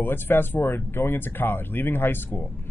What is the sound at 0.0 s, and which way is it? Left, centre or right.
Speech, left.